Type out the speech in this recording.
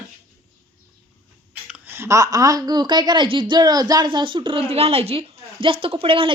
आग काय करायची, जाड जाड सुटर ती घालायची, जास्त कपडे घालायचे.